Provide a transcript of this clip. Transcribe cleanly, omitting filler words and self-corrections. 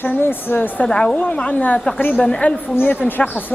ناس استدعوهم، عندنا تقريبا 1100 شخص.